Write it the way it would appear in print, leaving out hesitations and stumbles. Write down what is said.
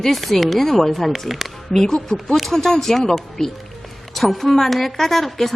믿을 수 있는 원산지, 미국 북부 청정지역 럭비. 정품만을 까다롭게.